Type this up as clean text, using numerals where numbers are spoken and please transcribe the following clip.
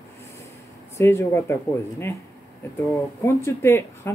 正常型はこうですね。昆虫って。